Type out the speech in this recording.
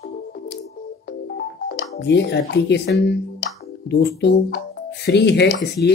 ये एप्लीकेशन दोस्तों फ्री है, इसलिए।